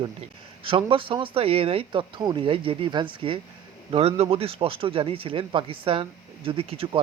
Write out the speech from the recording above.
নেই। সংবাদ সংস্থা এএনআই তথ্য অনুযায়ী জেডি ভ্যান্সকে নরেন্দ্র মোদী স্পষ্ট জানিয়েছিলেন, পাকিস্তান যদি কিছু